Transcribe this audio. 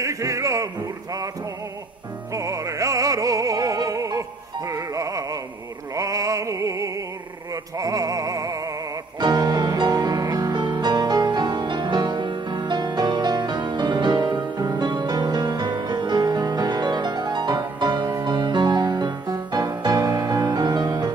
Qui l'amour t'attend, toréador, l'amour, l'amour t'attend.